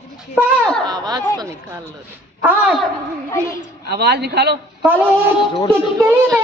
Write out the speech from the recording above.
7, आवाज तो निकाल लो। 8। आवाज निकालो। कॉलेज के लिए।